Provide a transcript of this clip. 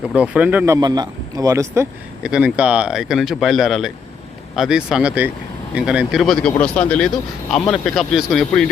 ఇప్పుడు ఫ్రెండ్ రమ్మన్నా, వాడు వస్తే ఇక ఇంకా ఇక్కడ నుంచి బయలుదేరాలి. అది సంగతి. ఇంకా నేను తిరుపతికి ఎప్పుడు వస్తానో తెలియదు. అమ్మని పికప్ చేసుకుని ఎప్పుడు ఇంటికి.